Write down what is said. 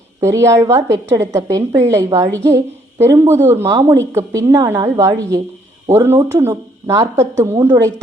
பெரியாழ்வார் பெற்றெடுத்த பெண் பிள்ளை வாழியே. பெரும்புதூர் மாமுனிக்கு பின்னானால் வாழியே. 143 உடைத்த.